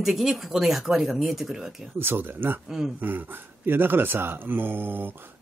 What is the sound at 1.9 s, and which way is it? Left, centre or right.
Speech, right.